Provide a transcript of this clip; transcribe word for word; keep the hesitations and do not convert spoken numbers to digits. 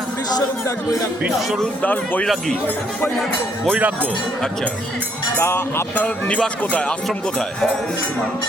বিশ্বরূপ দাস বৈরাগ্য। বিশ্বরূপ দাস বৈরাগী, বৈরাগ্য। আচ্ছা, তা আপনার নিবাস কোথায়, আশ্রম কোথায়?